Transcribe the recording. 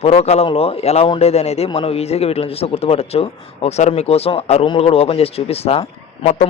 పూర్వకాలంలో ఎలా ఉండేది అనేది మనం ఈజీగా వీటిని చూస్తే గుర్తుపట్టచ్చు. ఒకసారి మీకోసం ఆ రూములు కూడా ఓపెన్ చేసి చూపిస్తా. మొత్తం.